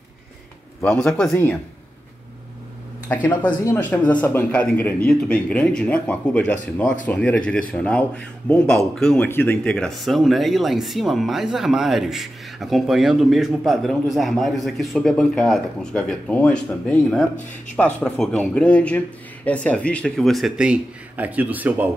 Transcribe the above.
Vamos à cozinha. Aqui na cozinha nós temos essa bancada em granito bem grande, né? Com a cuba de aço inox, torneira direcional, bom balcão aqui da integração, né? E lá em cima mais armários, acompanhando o mesmo padrão dos armários aqui sob a bancada, com os gavetões também, né? Espaço para fogão grande. Essa é a vista que você tem aqui do seu balcão.